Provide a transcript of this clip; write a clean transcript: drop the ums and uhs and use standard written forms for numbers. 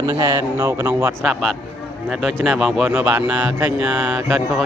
នឹងហែនៅក្នុងវត្តស្រាប់បាទ។ ដូច្នេះបងប្អូនបានឃើញកិន។